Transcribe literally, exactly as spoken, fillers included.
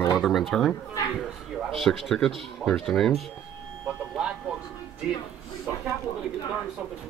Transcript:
Leatherman turn. Six tickets. There's the names. But the Blackhawks did something. Capital going to learn something from.